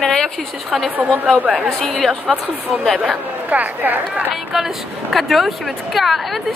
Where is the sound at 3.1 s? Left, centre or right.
Right.